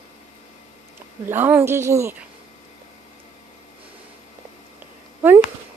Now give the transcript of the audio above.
Long, isn't it? One.